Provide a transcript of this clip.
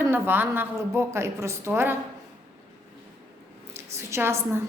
Ванна глибока і простора, сучасна.